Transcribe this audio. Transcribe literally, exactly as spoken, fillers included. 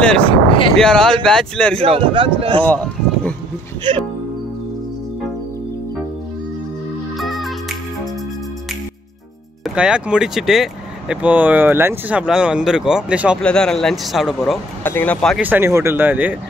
We are all bachelors now. Kayak முடிச்சிட்டு இப்போது lunch சாப்பிடலாம்னு வந்திருக்கோம். இந்த ஷாப்பில் தான் லஞ்ச் சாப்பிட போகிறோம். பார்த்தீங்கன்னா பாகிஸ்தானி ஹோட்டல் தான் இது.